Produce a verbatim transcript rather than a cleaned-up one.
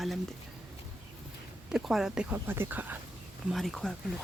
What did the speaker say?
လည်းမသိတက်ခွာတော့တက်ခွာပါတက်ခွာဗမာတွေခေါ်တာဘယ်လို။